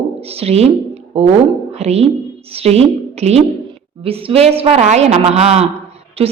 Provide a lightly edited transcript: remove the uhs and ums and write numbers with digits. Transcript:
శ్రీం ఓం హ్రీం శ్రీం క్లీం విశ్వేశ్వరాయ నమః.